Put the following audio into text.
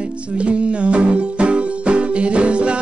So you know it is.